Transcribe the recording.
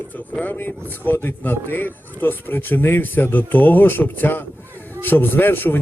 В храмі сходить на тих, хто спричинився до того, щоб звершування.